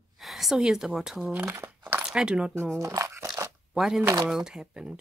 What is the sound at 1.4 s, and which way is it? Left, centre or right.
Speech, right.